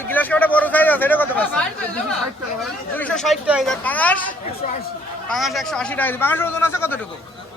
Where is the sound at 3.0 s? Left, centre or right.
Centre.